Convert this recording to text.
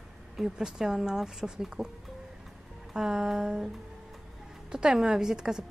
ju proste len mala v šuflíku. A toto je moja vizitka.